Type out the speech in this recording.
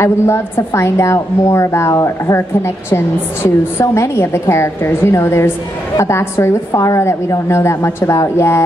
I would love to find out more about her connections to so many of the characters. You know, there's a backstory with Farah that we don't know that much about yet.